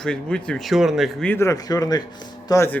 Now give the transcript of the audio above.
Фейсбуці в чорних відрах, в чорних тазі.